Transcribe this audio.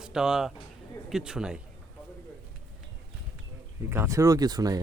Tower কিচ্ছু নাই, গাছেরও কিছু নাই।